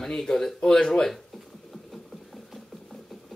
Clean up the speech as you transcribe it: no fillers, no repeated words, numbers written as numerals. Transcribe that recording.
I need to go to... Oh, there's wood.